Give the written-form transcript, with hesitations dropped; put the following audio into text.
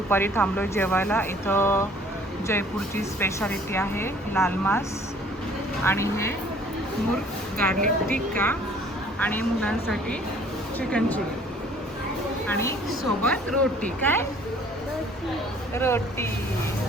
दुपारी थांबलो जेवायला. इथं जयपूरची स्पेशालिटी आहे लाल मांस आणि हे मुर्ग गार्लिक टिक्का आणि मुलांसाठी चिकन चिली आणि सोबत रोटी. काय रोटी.